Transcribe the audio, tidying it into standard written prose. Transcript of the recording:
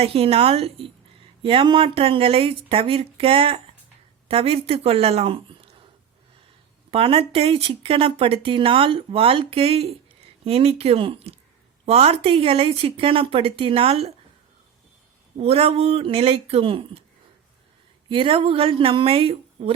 பழகினால் ஏமாற்றங்களை தவிர்த்து கொள்ளலாம். பணத்தை சிக்கனப்படுத்தினால் வாழ்க்கை இனிக்கும். வார்த்தைகளை சிக்கனப்படுத்தினால் உறவு நிலைக்கும். இரவுகள் நம்மை.